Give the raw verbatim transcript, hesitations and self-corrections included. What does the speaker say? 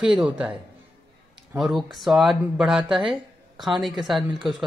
होता है और वो स्वाद बढ़ाता है, खाने के साथ मिलकर उसका।